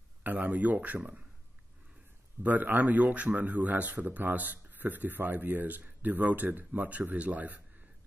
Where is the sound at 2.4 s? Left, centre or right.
Right.